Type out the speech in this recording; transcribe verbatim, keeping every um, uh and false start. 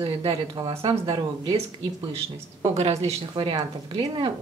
Дарит волосам здоровый блеск и пышность. Много различных вариантов глины.